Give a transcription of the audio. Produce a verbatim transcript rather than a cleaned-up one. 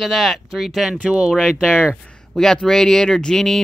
Look at that three ten tool right there. We got the Radiator Genie.